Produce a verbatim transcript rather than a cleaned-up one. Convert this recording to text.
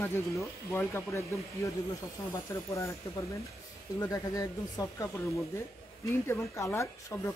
যেগুলো বয়েল কাপড় একদম পিওর, যেগুলো সবসময় বাচ্চারা পরা রাখতে পারবেন। এগুলো দেখা যায় একদম সফট কাপড়ের মধ্যে, প্রিন্ট এবং কালার সব রকম।